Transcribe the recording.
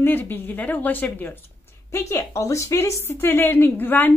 Bilgilere ulaşabiliyoruz. Peki alışveriş sitelerinin güvenli